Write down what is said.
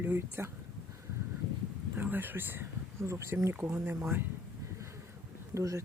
Але щось зовсім нікого немає. Дуже.